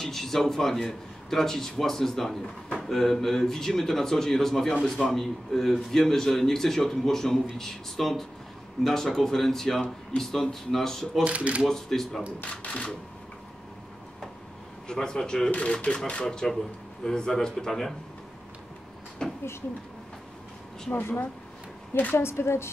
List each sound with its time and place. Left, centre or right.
0.0 s a man's voice: centre
11.2 s speech: right
11.6 s a man's voice: centre
12.4 s speech: left
14.9 s a man's voice: centre
15.5 s a man's voice: left; by 17.9 s centre
19.2 s a sound: centre
22.1 s a woman's voice: left